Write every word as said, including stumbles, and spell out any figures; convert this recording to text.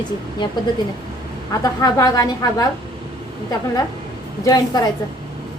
या पद्धतीने. आता हा भाग आणि हा भाग इथं आपल्याला जॉईंट करायचा.